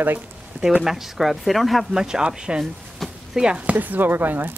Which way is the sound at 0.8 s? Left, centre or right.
Centre.